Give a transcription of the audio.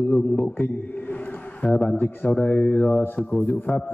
Ưng Bộ Kinh. Bản dịch sau đây do sư cô Diệu Pháp.